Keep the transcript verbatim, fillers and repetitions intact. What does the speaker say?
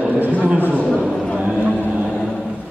어떻게 설명할 수가 없다. 네.